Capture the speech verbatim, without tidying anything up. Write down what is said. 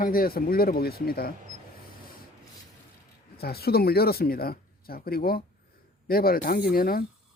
상태에서 물 열어 보겠습니다. 자, 수돗물 열었습니다. 자, 그리고 레버를 당기면은.